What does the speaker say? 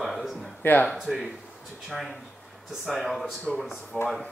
Isn't it? Yeah. To change, to say, oh, the school wouldn't survive.